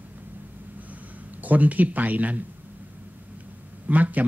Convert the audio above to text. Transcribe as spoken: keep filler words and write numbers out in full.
คนที่ไปนั้น มักจะ